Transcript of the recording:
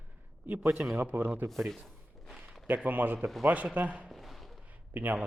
І потім його повернути вперед. Як ви можете побачити, піднялася.